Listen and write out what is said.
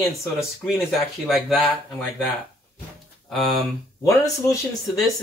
So the screen is actually like that and like that. One of the solutions to this